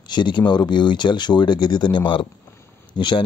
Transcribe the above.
ശരിക്കും അവർ ഉപയോഗിച്ചാൽ ഷോയുടെ ഗതി തന്നെ മാറും. നിഷാൻ.